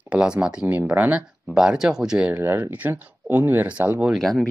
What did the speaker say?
Plazmatik membrana barcha hujayralar uchun universal bo'lgan.